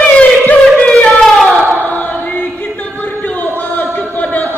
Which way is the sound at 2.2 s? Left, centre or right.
Left.